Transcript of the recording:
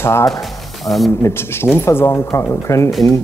Tag mit Strom versorgen können in